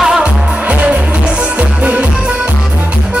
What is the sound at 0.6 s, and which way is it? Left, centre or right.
Music, right.